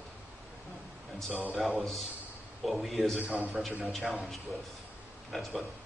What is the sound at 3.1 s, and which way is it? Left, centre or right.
Speech, right.